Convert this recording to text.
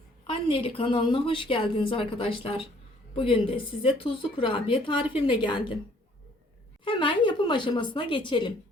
Anneli kanalına hoş geldiniz arkadaşlar. Bugün de size tuzlu kurabiye tarifimle geldim. Hemen yapım aşamasına geçelim.